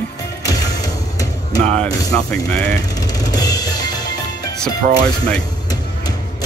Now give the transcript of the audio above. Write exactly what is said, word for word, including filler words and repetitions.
No, there's nothing there. Surprised me.